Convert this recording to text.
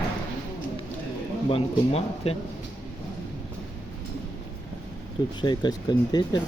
Банкомати. Тут ще якась кондитерка.